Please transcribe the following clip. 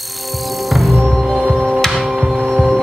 (no speech)